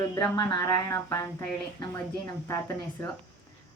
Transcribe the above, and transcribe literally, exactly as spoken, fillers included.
ರುದ್ರಮ್ಮ ನಾರಾಯಣಪ್ಪ ಅಂತ ಹೇಳಿ ನಮ್ಮ ಅಜ್ಜಿ ನಮ್ಮ ತಾತನ ಹೆಸರು.